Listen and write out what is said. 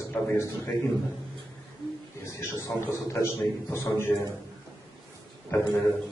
Sprawy jest trochę inny. Jest jeszcze sąd ostateczny i po sądzie pewne